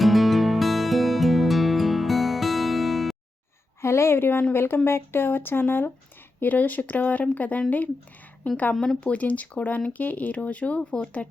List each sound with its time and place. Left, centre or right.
0.0 s music: centre
3.8 s a woman's voice: left
8.7 s speech: centre
9.0 s speech: left